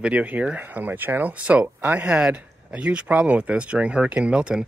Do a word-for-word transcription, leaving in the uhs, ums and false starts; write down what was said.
Video here on my channel. So I had a huge problem with this during Hurricane Milton.